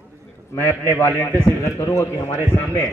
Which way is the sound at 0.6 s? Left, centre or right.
Left.